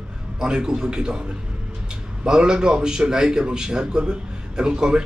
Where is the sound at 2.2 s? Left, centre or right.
Right.